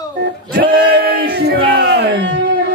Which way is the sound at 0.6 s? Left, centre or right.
Right.